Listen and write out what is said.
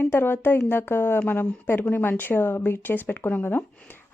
తర్వాత ఇందాక మనం పెరుగుని మంచిగా బీట్ చేసి పెట్టుకున్నాం కదా.